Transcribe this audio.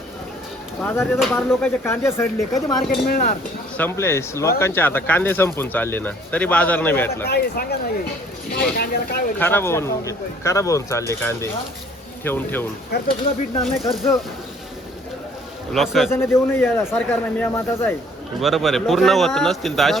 बाजार तर फार लोकांचे कांदे सडले, कधी मार्केट मिळणार? संपले लोकांचे आता कांदे संपून चालले ना, तरी बाजार नाही भेटला. काय आहे सांगा ना हे. काय कांद्याला काय होईल? खराब होऊन चालले कांदे ठेवून ठेवून. खर्च सुद्धा भेटणार नाही खर्च. लोक आश्वासनं देऊ नये याला सरकारनं, नियमातच आहे. बरोबर आहे, पूर्ण होत नसतील तर.